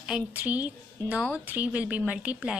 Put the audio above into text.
And 3, now 3 will be multiplied.